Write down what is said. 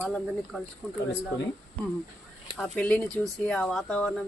వాళ్ళందరినీ కలుసుకుంటూ వెళ్దాము. ఆ పెళ్లిని చూసి ఆ వాతావరణం.